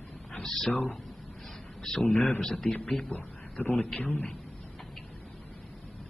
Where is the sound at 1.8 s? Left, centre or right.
Centre.